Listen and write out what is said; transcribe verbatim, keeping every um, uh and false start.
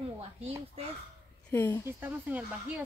Como bajío ustedes. Sí. Aquí estamos en el Bajío.